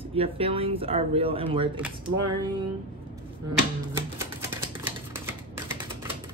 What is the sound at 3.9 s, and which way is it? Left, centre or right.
Music, centre.